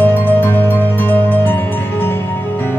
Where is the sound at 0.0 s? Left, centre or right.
Left.